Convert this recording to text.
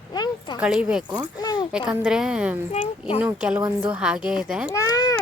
ಕಳಿಬೇಕು, ಯಾಕಂದರೆ ಇನ್ನು ಕೆಲವೊಂದು ಹಾಗೇ ಇದೆ.